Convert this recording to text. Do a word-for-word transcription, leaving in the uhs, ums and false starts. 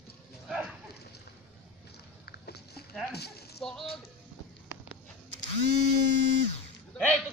ए.